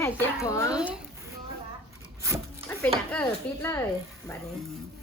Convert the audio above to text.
เก็บของ มันเป็นอย่างเออปิดเลยบัดนี้